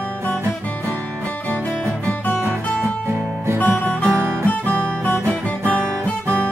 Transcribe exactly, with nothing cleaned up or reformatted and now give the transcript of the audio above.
(no speech)